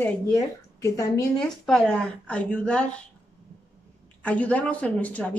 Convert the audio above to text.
De ayer, que también es para ayudarnos en nuestra vida.